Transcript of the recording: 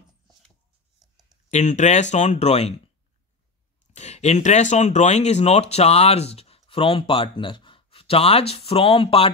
Interest on drawing. Interest on drawing is not charged from partner. Charge from partner.